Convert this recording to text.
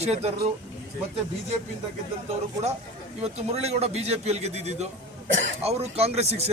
ಪಕ್ಷೇತರರು ಮತ್ತು ಬಿಜೆಪಿಯಿಂದ ಗೆದ್ದಂಥವರು ಕೂಡ. ಇವತ್ತು ಮುರಳಿಗೌಡ ಬಿಜೆಪಿಯಲ್ಲಿ ಗೆದ್ದಿದ್ದು, ಅವರು ಕಾಂಗ್ರೆಸ್ಸಿಗೆ.